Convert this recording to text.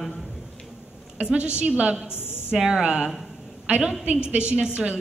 As much as she loved Sarah, I don't think that she necessarily